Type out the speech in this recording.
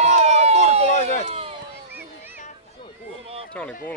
Turkulaiset! Se oli.